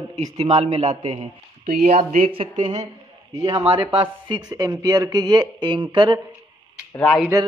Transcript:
इस्तेमाल में लाते हैं। तो ये आप देख सकते हैं, ये हमारे पास 6 एम्पियर के ये एंकर राइडर।